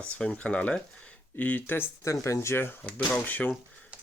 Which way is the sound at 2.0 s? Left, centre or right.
Left.